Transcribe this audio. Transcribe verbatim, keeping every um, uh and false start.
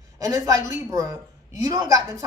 And it's like, Libra, you don't got the time.